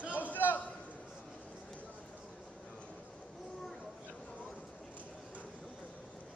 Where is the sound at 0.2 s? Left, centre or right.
Left.